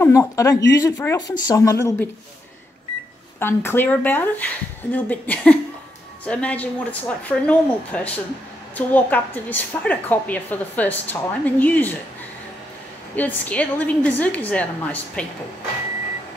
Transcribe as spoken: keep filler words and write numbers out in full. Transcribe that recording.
I'm not, I don't use it very often, so I'm a little bit unclear about it. A little bit. So imagine what it's like for a normal person to walk up to this photocopier for the first time and use it. It would scare the living bazookas out of most people.